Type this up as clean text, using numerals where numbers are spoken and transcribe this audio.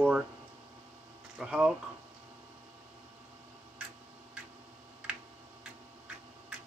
The Hulk.